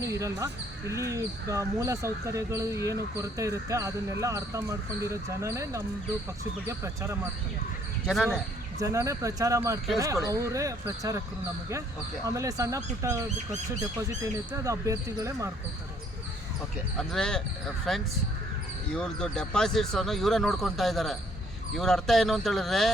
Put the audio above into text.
ಇರಲ್ಲ. ಇಲ್ಲಿ ಮೂಲ ಸೌಕರ್ಯಗಳು ಏನು ಕೊರತೆ ಇರುತ್ತೆ, ಅದನ್ನೆಲ್ಲ ಅರ್ಥ ಮಾಡ್ಕೊಂಡಿರೋ ಜನನೇ ನಮ್ಮದು ಪಕ್ಷದ ಬಗ್ಗೆ ಪ್ರಚಾರ ಮಾಡ್ತಾರೆ. ಜನನೇ? ಜನನೇ ಪ್ರಚಾರ ಮಾಡ್ತಾರೆ. ಕೇಳಿಸ್ಕೊಳ್ಳಿ. ಅವರೇ ಪ್ರಚಾರಕರು ನಮಗೆ. ಆಮೇಲೆ ಸಣ್ಣ ಪುಟ್ಟ ಖರ್ಚು, ಡೆಪಾಸಿಟ್ ಏನಿರುತ್ತೆ, ಅದು ಅಭ್ಯರ್ಥಿಗಳೇ ಮಾಡ್ಕೊತಾರೆ. ಓಕೆ, ಅಂದರೆ ಫ್ರೆಂಡ್ಸ್, ಇವ್ರದ್ದು ಡೆಪಾಸಿಟ್ಸನ್ನು ಇವರೇ ನೋಡ್ಕೊತಾ ಇದ್ದಾರೆ. ಇವ್ರ ಅರ್ಥ ಏನು ಅಂತ ಹೇಳಿದ್ರೆ.